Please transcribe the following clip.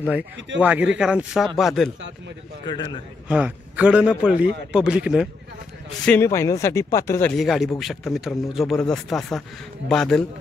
नाही, वाघेरीकरांचा बादल. हा, कडनं पडली पब्लिकनं, सेमी फायनलसाठी पात्र झाली ही गाडी. बघू शकता मित्रांनो, जबरदस्त असा बादल.